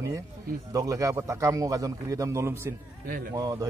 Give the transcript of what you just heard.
Dok légapé takam ngok ajon kídídém nolumsin ngo.